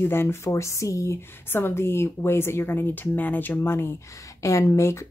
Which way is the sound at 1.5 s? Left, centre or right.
Left.